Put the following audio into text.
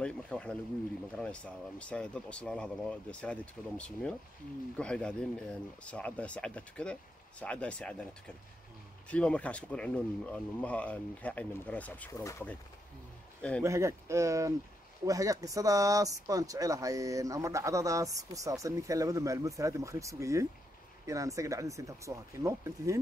Marka waxaana lagu yidhi, ma garanaysaa, mise dad oslaala hadalo dee salaada tukada oo muslimiina. Marka waxay yidhahdeen saacadda saacadda tukada, saacadda saacaddana tukada. Tiiba markaas ku qancinoon aanu maha aan raacayna, ma garanaysaa, Cabdishakuur oo xogay. Waa hagaag, waa hagaag. Qisadaas baan jecelahay ama dhacdadaas ku saabsan ninkaa labada maalmood salaada maqrib sugayey inaan isaga dhacdadiisa intaa kusoo hakino tihiin.